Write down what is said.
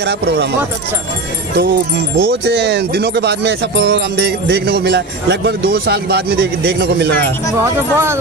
रहा प्रोग्राम? बहुत अच्छा। तो बहुत दिनों के बाद में ऐसा प्रोग्राम देखने को मिला, लगभग 2 साल के बाद में देखने को मिल रहा है। बहुत बहुत।